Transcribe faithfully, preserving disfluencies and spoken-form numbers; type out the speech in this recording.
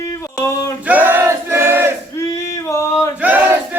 Want justice! We want justice!